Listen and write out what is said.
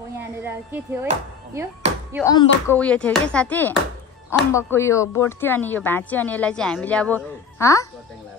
यहाँनिर के थियो है, यो अम्बकको उयो थियो कि साथी, अम्बकको यो बोट थियो। अनि यो भाँच्यो, अनि यसलाई चाहिँ हामीले अब।